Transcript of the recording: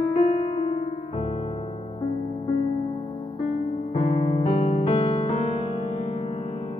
(no speech)